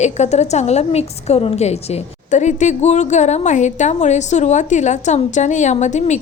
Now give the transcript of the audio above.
एकत्र चांगलं मिक्स करून घ्यायचे. तर इथे गूळ गरम आहे, त्यामुळे सुरुवातीला चमच्याने यामध्ये मिक्स.